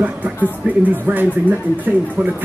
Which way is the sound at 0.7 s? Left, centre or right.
Right.